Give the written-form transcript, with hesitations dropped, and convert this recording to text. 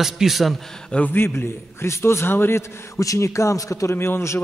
Расписан в Библии. Христос говорит ученикам, с которыми Он уже